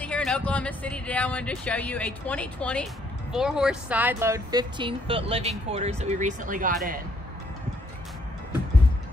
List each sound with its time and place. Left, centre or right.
0.0 s speech: centre; by 6.7 s right